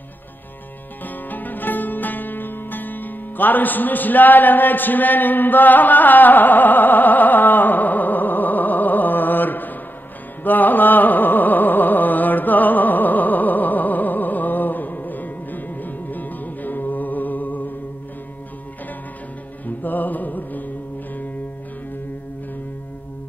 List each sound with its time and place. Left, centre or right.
1.0 s music: left
10.4 s carnatic music: left
19.6 s music: left